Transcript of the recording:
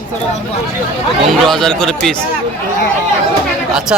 15,000 করে পিস। আচ্ছা।